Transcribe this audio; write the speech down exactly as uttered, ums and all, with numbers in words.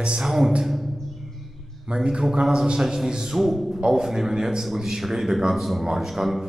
Der Sound. Mein Mikro kann das wahrscheinlich nicht so aufnehmen jetzt und ich rede ganz normal. Ich kann.